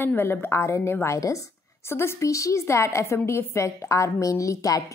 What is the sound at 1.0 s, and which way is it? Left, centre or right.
Speech, left.